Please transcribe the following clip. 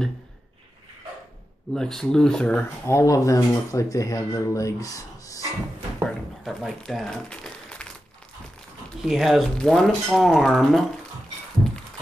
Lex Luthor. All of them look like they have their legs spread apart like that. He has one arm.